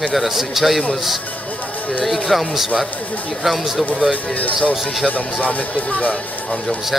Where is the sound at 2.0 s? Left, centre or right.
Centre.